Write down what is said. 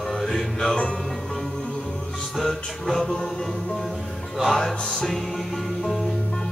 Knows the trouble I've seen.